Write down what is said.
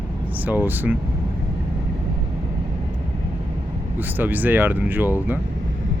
Sağ olsun. Usta bize yardımcı oldu.